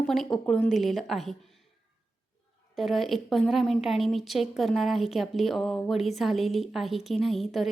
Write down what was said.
पूर्णपणे उकळून दिलेलं आहे. तर एक 15 मिनिटांनी मी चेक करणार आहे की आपली वडी झालेली आहे की नाही. तर.